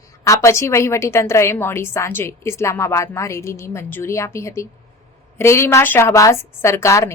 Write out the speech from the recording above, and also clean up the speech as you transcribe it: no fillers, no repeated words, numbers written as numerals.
આ પછી વહીવટીતંત્રએ મોડી સાંજે ઇસ્લામાબાદમાં રેલીની મંજૂરી આપી હતી. રેલીમાં શાહબાઝ સરકારને